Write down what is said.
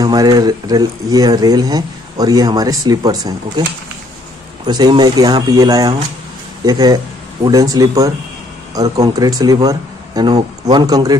हमारे रेल, ये रेल है और ये हमारे स्लीपर्स हैं। ओके, वैसे ही मैं एक यहाँ पे ये लाया हूँ, एक है वुडन स्लीपर और concrete sleeper and one concrete.